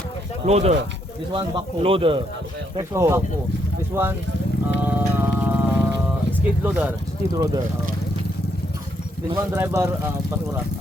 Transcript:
Loader. This one backhoe. Loader. This one backhoe. This one skid loader. Skid loader. This one driver basura.